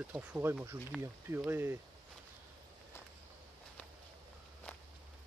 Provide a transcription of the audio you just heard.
En forêt, moi je vous le dis, hein, purée.